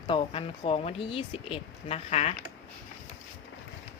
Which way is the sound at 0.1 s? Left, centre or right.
Left.